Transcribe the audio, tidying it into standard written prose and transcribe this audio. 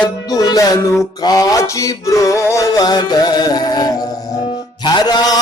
వద్దులను కాచి బ్రోవగ ధరా.